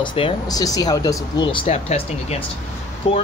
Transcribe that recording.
There. Let's just see how it does with little stab testing against 4